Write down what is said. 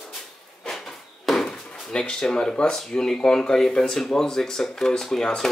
Next है हमारे पास unicorn का ये पेंसिल बॉक्स, देख सकते हो इसको यहाँ से।